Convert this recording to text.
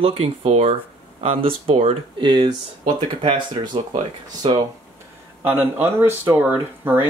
Looking for on this board is what the capacitors look like. So on an unrestored